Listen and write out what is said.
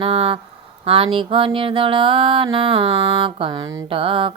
आणिक निर्दळन कंटक.